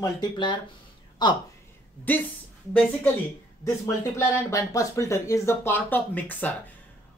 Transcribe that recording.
Multiplier up. This basically, this multiplier and bandpass filter is the part of mixer.